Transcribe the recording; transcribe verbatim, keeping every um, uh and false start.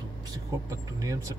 Psihopatu Nijemca.